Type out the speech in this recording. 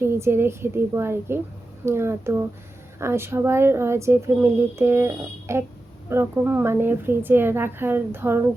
ফ্রিজে রেখে দিব আর কি। তো সবার যে ফ্যামিলিতে এক রকম মানে ফ্রিজে রাখার ধরন।